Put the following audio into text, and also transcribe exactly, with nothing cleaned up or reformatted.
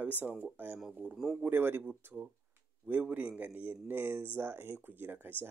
Bisaba ngo aya maguru, nubwo ureba ari buto, bube buringaniye neza, he kugira akajya.